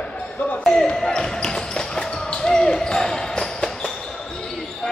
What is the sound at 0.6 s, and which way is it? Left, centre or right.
Speech, centre.